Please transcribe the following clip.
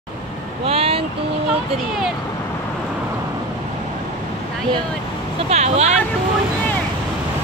1, 2, 3. Isa pa. 1, 2.